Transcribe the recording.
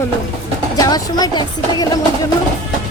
হলো। যাওয়ার সময় ট্যাক্সিতে গেলাম ওই জন্য।